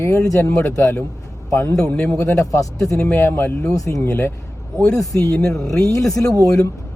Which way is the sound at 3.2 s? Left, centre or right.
Left.